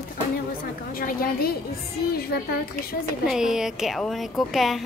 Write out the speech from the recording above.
1,50 €. Je vais regarder et si je vois pas autre chose et ben Này kẹo này, coca.